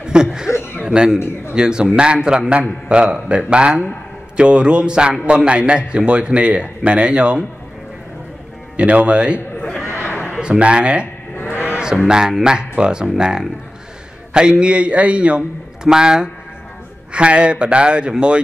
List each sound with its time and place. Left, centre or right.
0.0 s a man's voice: centre
8.7 s a man's voice: right
9.8 s a sound: left
10.4 s a man's voice: centre
11.3 s a sound: left
12.1 s a man's voice: centre